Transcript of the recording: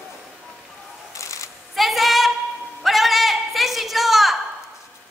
先生、我々選手一同は。